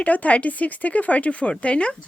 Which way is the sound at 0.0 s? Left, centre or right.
Left.